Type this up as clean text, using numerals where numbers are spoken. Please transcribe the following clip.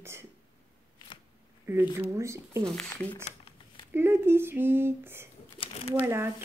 Le 12 et ensuite le 18. Voilà.